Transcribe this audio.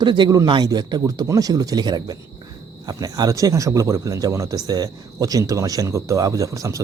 যেগুলো নাই দু একটা গুরুত্বপূর্ণ সেগুলো হচ্ছে লিখে রাখবেন আপনি। আর হচ্ছে এখানে সবগুলো পড়ে ফেললেন, যেমন হতেছে অচিন্ত্য কুমার সেনগুপ্ত, আবু জাফর।